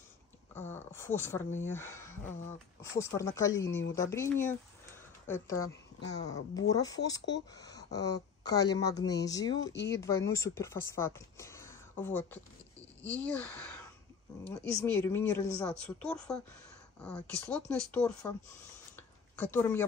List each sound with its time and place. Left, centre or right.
0.6 s a woman's voice: centre
6.2 s a woman's voice: centre
7.2 s speech: left
7.5 s a woman's voice: centre
14.8 s speech: centre
19.3 s a woman's voice: centre